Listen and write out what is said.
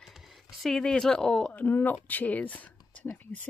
See these little notches? I don't know if you can see.